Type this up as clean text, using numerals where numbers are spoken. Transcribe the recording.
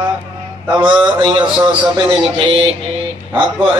توهان ۽ اسان سڀني کي حق.